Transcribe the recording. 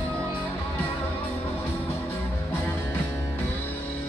(no speech)